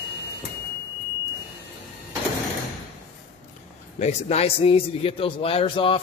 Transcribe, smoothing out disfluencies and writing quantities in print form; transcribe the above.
Makes it nice and easy to get those ladders off.